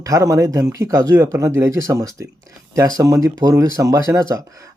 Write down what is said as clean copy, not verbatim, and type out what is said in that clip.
ठार मारण्याची धमकी काजू व्यापाऱ्यांना दिल्याचे समजते. त्यासंबंधी फोनवरील संभाषणाचा.